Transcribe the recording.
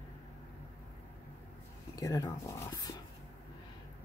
Get it all off.